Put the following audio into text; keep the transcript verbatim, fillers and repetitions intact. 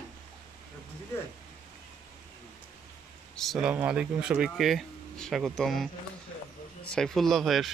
আসসালামু আলাইকুম সবাইকে, স্বাগতম সাইফুল্লাহ ভাইয়ের।